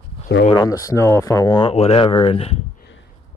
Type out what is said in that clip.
Throw it on the snow if I want, whatever, and